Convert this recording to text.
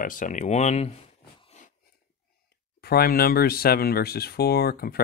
571. Prime numbers 7 versus 4,